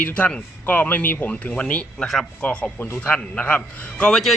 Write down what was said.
ทุกท่านก็ไม่มีผมถึงวันนี้นะครับ ก็ขอบคุณทุกท่านนะครับ ก็ไว้เจอ